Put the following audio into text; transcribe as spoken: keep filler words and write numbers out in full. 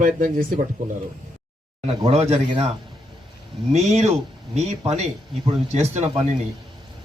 ప్రయత్నం చేసి పట్టుకున్నారు. గొడవ జరిగినా మీరు మీ పని, ఇప్పుడు చేస్తున్న పనిని.